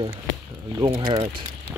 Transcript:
Long-haired.